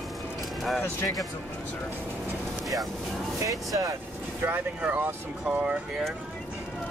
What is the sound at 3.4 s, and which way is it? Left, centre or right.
Speech, right.